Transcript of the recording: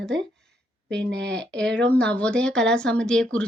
പിന്നെ ഏഴോം നവോദയ കലാസമിതിയെക്കുറിച്ച്.